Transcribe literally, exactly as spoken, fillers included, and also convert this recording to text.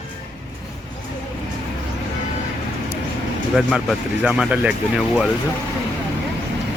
કદાચ મારા ભત્રીજા માટે લેગને એવું વાળું છું.